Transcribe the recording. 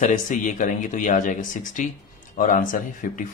तरह से ये करेंगे तो ये आ जाएगा 60 और आंसर है 54।